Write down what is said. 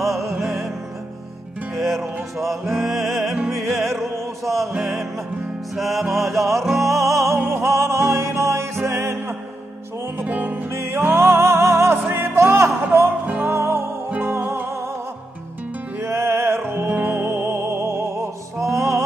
Jerusalem, Jerusalem, sä maja rauhan ainaisen, sun kunniaasi tahdon laulaa. Jerusalem.